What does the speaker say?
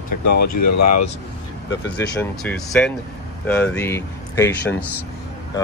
Technology that allows the physician to send the patient's